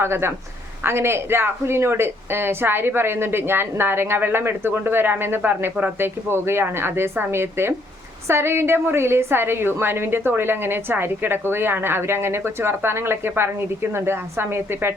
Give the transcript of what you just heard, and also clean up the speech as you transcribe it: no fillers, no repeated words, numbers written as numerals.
സ്വാഗതം. അങ്ങനെ രാഹുലിനോട് ശാരി പറയുന്നുണ്ട്, ഞാൻ നാരങ്ങ വെള്ളം എടുത്തുകൊണ്ട് വരാമെന്ന് പറഞ്ഞ് പുറത്തേക്ക് പോവുകയാണ്. അതേ സമയത്ത് സരയുവിന്റെ മുറിയിൽ സരയു മനുവിന്റെ തോളിൽ അങ്ങനെ ചാരി കിടക്കുകയാണ്. അവരങ്ങനെ കൊച്ചു വർത്താനങ്ങളൊക്കെ പറഞ്ഞിരിക്കുന്നുണ്ട്. ആ സമയത്ത്